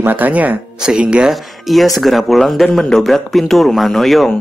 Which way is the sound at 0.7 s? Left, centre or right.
Centre.